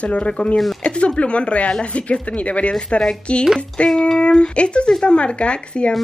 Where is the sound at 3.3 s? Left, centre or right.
Left.